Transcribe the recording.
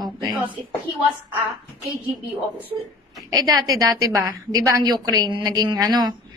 Because if he was a KGB officer. Eh dati-dati ba? 'Di ba ang Ukraine naging ano,